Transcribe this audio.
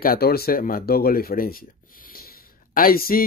14 más 2 goles de diferencia. Ahí sí.